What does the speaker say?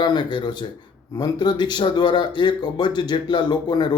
કર્યો છે. મંત્ર દીક્ષા દ્વારા 1 અબજ જેટલા લોકોને.